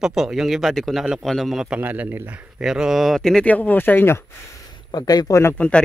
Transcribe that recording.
Pa po, yung iba di ko na alam kung ano mga pangalan nila. Pero tinitiyak ko po sa inyo, pag kayo po nagpunta